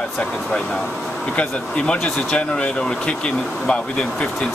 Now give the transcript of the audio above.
Seconds right now, because the emergency generator will kick in about within 15